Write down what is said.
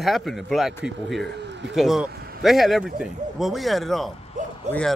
Happened to black people here? Because they had everything. Well, we had it all. We had